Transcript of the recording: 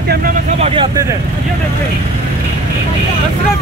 Camera man साहब आगे आते जाए, ये देखें। सिर्फ।